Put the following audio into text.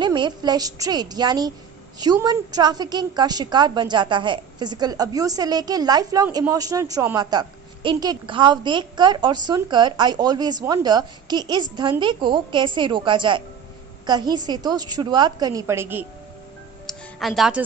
में flash trade यानी human trafficking का शिकार बन जाता है, फिजिकल अब्यूज से लेके life long emotional trauma तक। इनके घाव देखकर और सुनकर I always wonder कि इस धंधे को कैसे रोका जाए। कहीं से तो शुरुआत करनी पड़ेगी। And that is